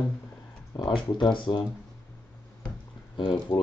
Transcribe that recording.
Aș putea să folosesc.